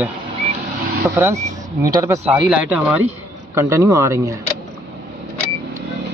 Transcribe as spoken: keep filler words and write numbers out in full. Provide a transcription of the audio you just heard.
तो friends metre पे सारी लाइटें हमारी कंटिन्यू आ रही हैं।